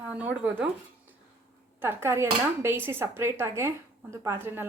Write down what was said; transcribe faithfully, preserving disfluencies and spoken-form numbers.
ನೋಡ್ಬೋದು, ತರಕಾರಿ ಎಲ್ಲ ಬೇಯಿಸಿ ಸಪ್ರೇಟಾಗಿ ಒಂದು ಪಾತ್ರೆನಲ್ಲಿ.